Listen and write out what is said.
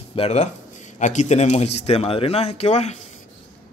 ¿verdad? Aquí tenemos el sistema de drenaje que va.